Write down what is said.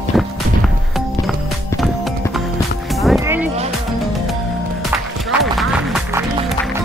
Bro, I'm brave.